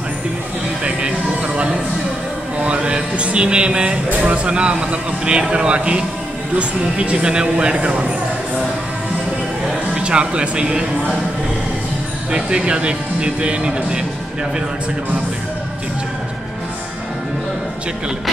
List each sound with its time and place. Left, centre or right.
2.6 s speech: right
9.9 s speech: right
12.3 s speech: centre